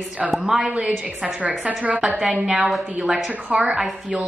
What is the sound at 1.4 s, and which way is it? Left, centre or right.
Speech, right.